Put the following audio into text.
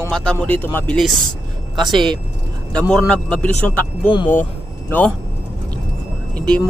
Yung mata mo dito mabilis. Kasi the more na mabilis yung takbo mo, no? Hindi mo